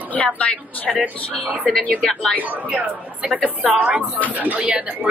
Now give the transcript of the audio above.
You have like cheddar cheese, and then you get like a sauce. Oh yeah, the